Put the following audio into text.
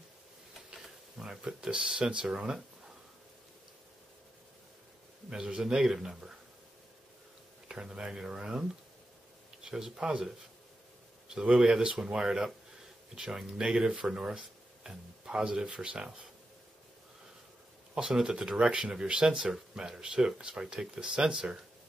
When I put this sensor on it, it measures a negative number. I turn the magnet around, it shows a positive. So the way we have this one wired up, it's showing negative for north and positive for south. Also note that the direction of your sensor matters too, because if I take this sensor